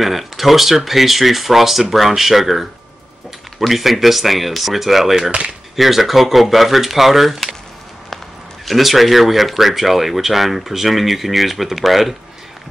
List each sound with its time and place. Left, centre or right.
0.0 s speech: centre
5.3 s speech: right
5.8 s speech: centre
8.6 s speech: centre